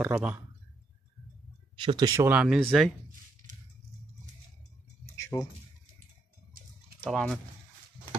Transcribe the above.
الرابعة. شفت الشغل عاملين إزاي؟ شوف طبعا.